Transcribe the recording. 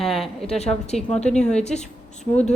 হ্যাঁ, এটা সব ঠিক মতনই হয়েছে, স্মুথ।